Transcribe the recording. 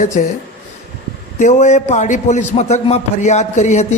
છે. તેઓએ પારડી પોલીસ મથકમાં ફરિયાદ કરી હતી.